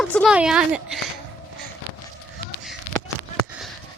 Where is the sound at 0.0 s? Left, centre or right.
Centre.